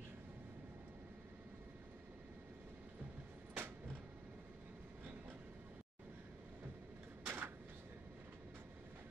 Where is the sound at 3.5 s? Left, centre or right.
Right.